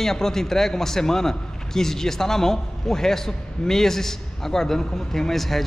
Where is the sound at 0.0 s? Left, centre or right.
Centre.